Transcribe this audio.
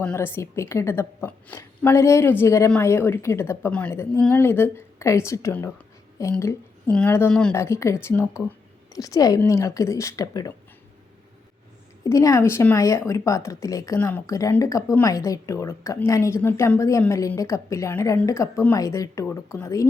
Recipe കിടുതപ്പം. വളരെ രുചികരമായ ഒരു കിടുതപ്പമാണിത്. നിങ്ങളിത് കഴിച്ചിട്ടുണ്ടോ? എങ്കിൽ നിങ്ങളിതൊന്ന് ഉണ്ടാക്കി കഴിച്ചു നോക്കൂ. തീർച്ചയായും നിങ്ങൾക്കിത് ഇഷ്ടപ്പെടും. ഇതിനാവശ്യമായ ഒരു പാത്രത്തിലേക്ക് നമുക്ക് 2 കപ്പ് മൈദ ഇട്ട് കൊടുക്കാം. ഞാൻ 250 ml കപ്പിലാണ് 2 കപ്പ് മൈദ ഇട്ട് കൊടുക്കുന്നത്. ഇനി